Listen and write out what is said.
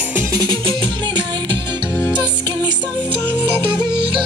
You can call me mine. Just give me something.